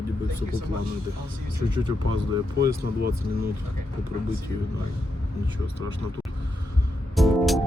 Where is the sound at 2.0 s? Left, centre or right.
Right.